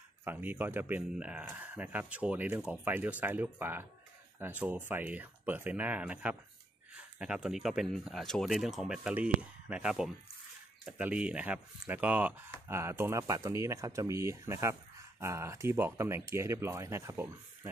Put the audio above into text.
ฝั่งนี้ก็จะเป็นนะครับโชว์ในเรื่องของไฟเลี้ยวซ้ายเลี้ยวขวา โชว์ไฟเปิดไฟหน้านะครับ ตัวนี้ก็เป็นโชว์ในเรื่องของแบตเตอรี่นะครับผม แบตเตอรี่นะครับ แล้วก็ ตรงหน้าปัดตรงนี้นะครับจะมีนะครับ ที่บอกตำแหน่งเกียร์ให้เรียบร้อยนะครับผม